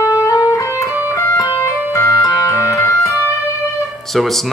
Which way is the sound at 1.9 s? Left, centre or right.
Left.